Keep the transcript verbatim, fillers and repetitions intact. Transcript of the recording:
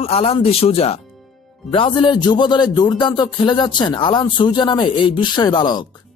আলান দি সুজা। ব্রাজিলের যুব দলে দুর্দান্ত খেলে যাচ্ছেন আলান সুজা নামে এই বিস্ময় বালক।